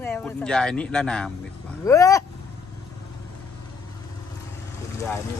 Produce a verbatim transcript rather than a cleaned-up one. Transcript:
คุณยายนิรนามดีกว่า เว้ย คุณยายนิ